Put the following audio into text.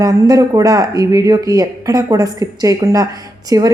అందరూ కూడా ఈ వీడియోకి ఎక్కడా కూడా స్కిప్ చేయకుండా చివరి